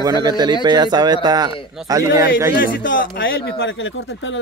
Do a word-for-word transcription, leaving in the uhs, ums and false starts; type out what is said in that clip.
Bueno, que Telipe ya sabe está alinear No necesito a Elvis para que le corte el pelo.